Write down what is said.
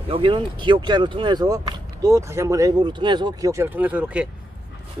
여기는 기역자를 통해서 또 다시 한번 엘보를 통해서 기역자를 통해서 이렇게.